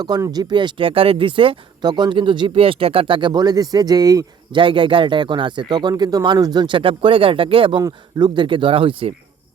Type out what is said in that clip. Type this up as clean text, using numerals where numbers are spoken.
যখন জিপিএস ট্র্যাকারে দিছে, তখন কিন্তু জিপিএস ট্র্যাকার তাকে বলে দিচ্ছে যে এই জায়গায় গাড়িটা এখন আছে। তখন কিন্তু মানুষজন সেট আপ করে গাড়িটাকে এবং লোকদেরকে ধরা হয়েছে।